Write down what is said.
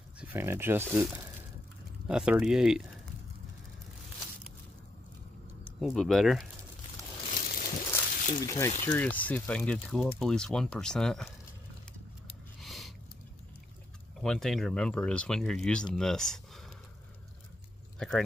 See if I can adjust it. 38. A little bit better. I'm kind of curious to see if I can get it to go up at least 1%. One thing to remember is when you're using this, like right